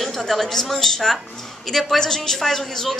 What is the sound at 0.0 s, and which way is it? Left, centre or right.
A woman's voice, centre.